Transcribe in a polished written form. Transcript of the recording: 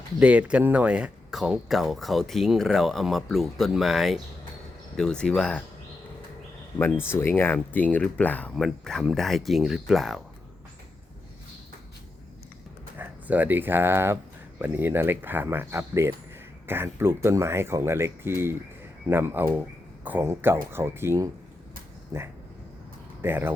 เดทกันหน่อยฮะของเก่าเขาทิ้งเราเอามาปลูกต้นไม้ ดูสิว่า มันสวยงามจริงหรือเปล่า มันทำได้จริงหรือเปล่า สวัสดีครับ วันนี้นาเล็กพามาอัปเดต การปลูกต้นไม้ของนาเล็กที่นำเอาของเก่าเขาทิ้ง นะ แต่เรา